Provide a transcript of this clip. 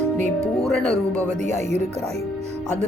நீ பூரண ரூபவதியாய் இருக்கிறாய். அது.